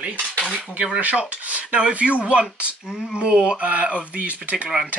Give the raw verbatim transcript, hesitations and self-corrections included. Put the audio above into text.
And we can give it a shot. Now, if you want more uh, of these particular antennas,